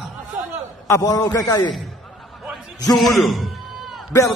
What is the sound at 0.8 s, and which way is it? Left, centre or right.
Speech, left.